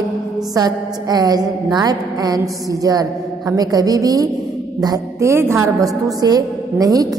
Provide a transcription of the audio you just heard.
Such as knife and scissor. हमें कभी भी तेज धार वस्तु से नहीं।